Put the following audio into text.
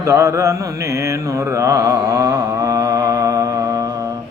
ధరను నేనురా.